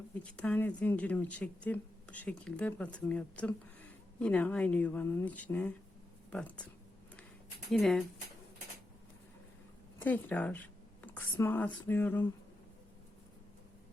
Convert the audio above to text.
İki tane zincirimi çektim. Bu şekilde batım yaptım. Yine aynı yuvanın içine battım. Yine tekrar bu kısma atlıyorum.